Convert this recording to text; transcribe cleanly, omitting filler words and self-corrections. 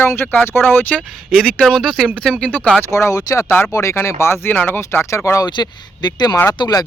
অংশে কাজ করা হয়েছে, এদিকটার মধ্যেও same to same কিন্তু কাজ করা হচ্ছে। আর তারপরে এখানে বাস দিয়ে নানারকম স্ট্রাকচার করা হয়েছে, দেখতে মারাত্মক লাগছে।